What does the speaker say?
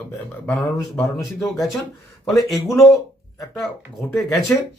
বারাণসীতেও গেছেন। ফলে এগুলো একটা ঘটে গেছে।